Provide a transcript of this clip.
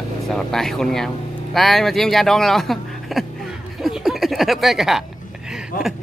สาวตายคนงาม ตายมาจิ้มยาดองเหรอ แต่กะ